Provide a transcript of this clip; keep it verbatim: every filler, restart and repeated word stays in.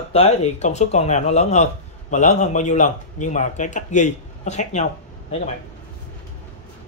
Thực tế thì công suất con nào nó lớn hơn và lớn hơn bao nhiêu lần, nhưng mà cái cách ghi nó khác nhau đấy các bạn.